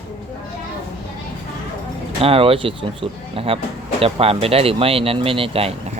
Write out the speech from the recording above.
500 จุดสูงสุดนะครับ จะผ่านไปได้หรือไม่นั้นไม่แน่ใจนะครับ